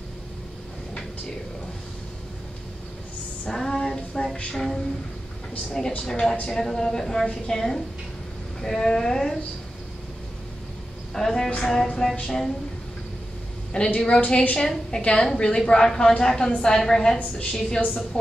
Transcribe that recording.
We're gonna do side flexion. I'm just gonna get you to relax your head a little bit more if you can. Good. Other side flexion. Gonna do rotation. Again, really broad contact on the side of her head so that she feels support.